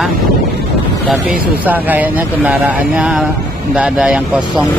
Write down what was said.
Tapi susah kayaknya kendaraannya, nggak ada yang kosong.